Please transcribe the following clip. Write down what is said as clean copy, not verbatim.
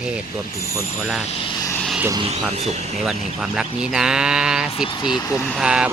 ทศรวมถึงคนโคราช จงมีความสุขในวันแห่งความรักนี้นะ 14 กุมภา